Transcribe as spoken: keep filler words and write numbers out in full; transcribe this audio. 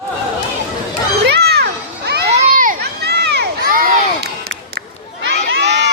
우량!